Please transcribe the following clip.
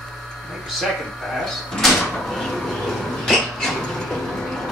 Make a second pass.